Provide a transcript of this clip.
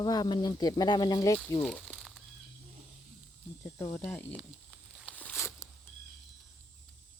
ราะว่ามันยังเก็บไม่ได้มันยังเล็กอยู่ มันจะโตได้อีก